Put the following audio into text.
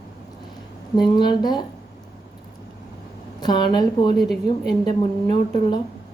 നിങ്ങളുടെ കാണൽ പോലിരിക്കും എന്റെ മുന്നോട്ടുള്ള.